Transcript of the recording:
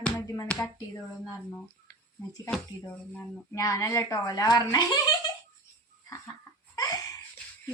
ഇതിമന്ന് cut ചെയ്തോളൂന്ന് പറഞ്ഞു. ഉമ്മച്ചി cut ചെയ്തോളൂന്ന് പറഞ്ഞു. ഞാനല്ല ടോല പറഞ്ഞേ.